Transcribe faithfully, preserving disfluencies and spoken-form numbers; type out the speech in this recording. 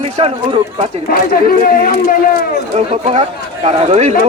নিশান উরুক প্রাচীর প্রাচীর বেদি। কারা রইল।